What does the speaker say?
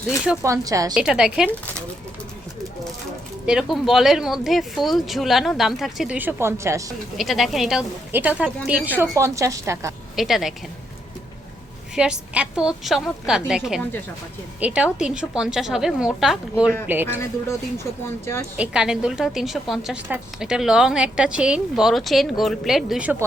250। এটা দেখেন, এরকম বলের মধ্যে ফুল ঝুলানো, দাম থাকছে 250। এটা দেখেন, এটাও থাক 350 টাকা। এটা দেখেন ফিয়ার্স, এত চমৎকার দেখেন। এটাও 350 হবে, মোটা গোল্ড প্লেট। কানের দুলটাও 350। এই কানের দুলটাও 350 থাক। এটা লং একটা চেইন, বড় chain, gold plate, 200।